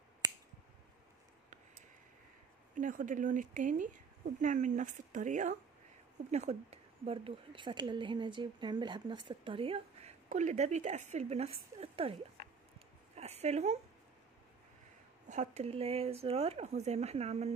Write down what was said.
بناخد اللون التاني وبنعمل نفس الطريقة، وبناخد برضو الفتلة اللي هنا دي وبنعملها بنفس الطريقة. كل ده بيتقفل بنفس الطريقة. اقفلهم واحط الزرار اهو زي ما إحنا عملنا.